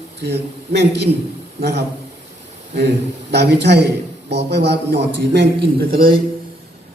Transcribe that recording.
ถืกแมงกินนะครับ ดาบวิชัยบอกไปว่ายอดถืกแมงกิน เพิ่นก็เลย